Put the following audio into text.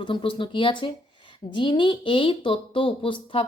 প্রথম প্রশ্ন কি আছে? যিনি এই তত্ত্ব উপস্থাপন